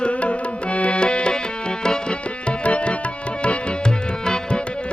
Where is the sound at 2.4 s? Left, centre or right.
Left.